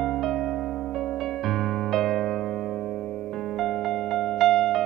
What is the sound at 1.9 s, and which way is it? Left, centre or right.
Music, centre.